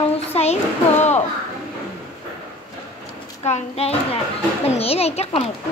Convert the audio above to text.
Sấy khô. Còn đây là mình nghĩ đây chắc là một.